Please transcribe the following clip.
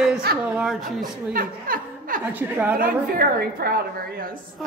Well, aren't you sweet? Aren't you proud of her? I'm very proud of her, yes.